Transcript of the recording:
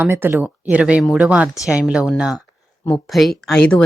సామెతలు 23వ అధ్యాయంలో ఉన్న 35.